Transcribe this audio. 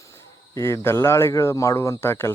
ಈ ದಲ್ಲಾಳಿಗಳು ಮಾಡುವಂಥ ಕೆಲಸ.